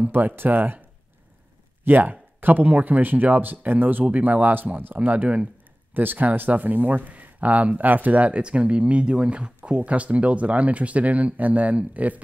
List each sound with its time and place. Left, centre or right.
0.1 s speech: right
1.9 s speech: right
5.9 s speech: right